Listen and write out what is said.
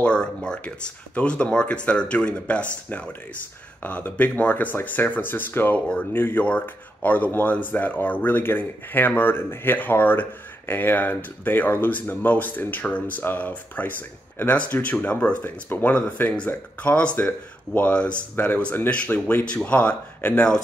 Markets. Those are the markets that are doing the best nowadays. The big markets like San Francisco or New York are the ones that are really getting hammered and hit hard, and they are losing the most in terms of pricing. And that's due to a number of things. But one of the things that caused it was that it was initially way too hot, and now it's